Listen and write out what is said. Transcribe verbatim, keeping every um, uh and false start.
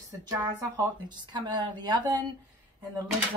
The jars are hot, they've just come out of the oven and the lids